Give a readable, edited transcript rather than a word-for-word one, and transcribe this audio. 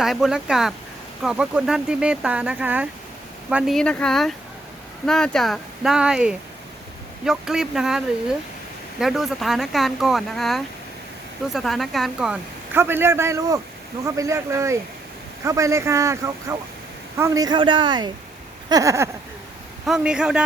ายบุญและกราบขอบพระคุณท่านที่เมตตานะคะ วันนี้นะคะ น่าจะได้ ยกคลิปนะคะ หรือเดี๋ยวดูสถานการณ์ก่อนนะคะ ดูสถานการณ์ก่อน เข้าไปเลือกได้ลูก หนูเข้าไปเลือกเลย เข้าไปเลยค่ะเข้าห้องนี้เข้าได้ ห้องนี้เข้าได้